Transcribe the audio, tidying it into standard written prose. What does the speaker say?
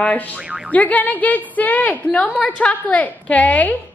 Gosh. You're going to get sick. No more chocolate, okay?